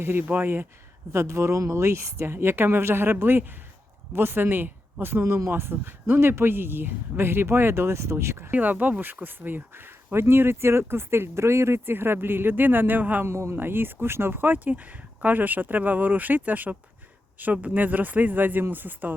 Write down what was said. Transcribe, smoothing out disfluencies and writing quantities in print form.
Вигрібає за двором листя, яке ми вже гребли восени основну масу. Ну не по її, вигрібає до листочка. Біла бабушку свою. В одній руці костиль, в другій руці граблі. Людина невгамовна, їй скучно в хаті, каже, що треба ворушитися, щоб не зрослись за зиму сустави.